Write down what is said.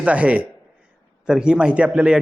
आहे. तर ही माहिती आपल्याला या.